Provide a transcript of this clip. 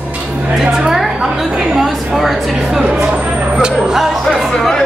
The tour, I'm looking most forward to the food. Oh, shit.